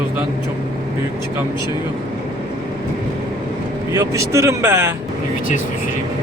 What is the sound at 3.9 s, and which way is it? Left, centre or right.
Speech, centre.